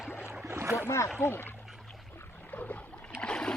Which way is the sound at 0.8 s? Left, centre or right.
Left.